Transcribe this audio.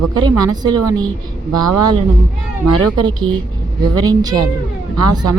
ఒకరి మనసులోని భావాలను మరొకరికి వివరించాలి. ఆ.